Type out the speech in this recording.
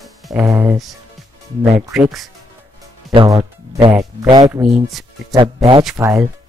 as matrix.bat. Bat means it's a batch file.